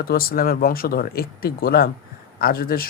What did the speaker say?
ওয়াসাল্লামের বংশধর একটি গোলাম আজাদের।